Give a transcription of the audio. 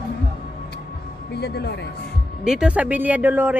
Villa Dolores. Dito sa Villa Dolores.